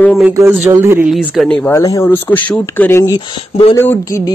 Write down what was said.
Makers जल्द ही release करने वाले हैं और उसको शूट करेंगी बॉलीवुड की।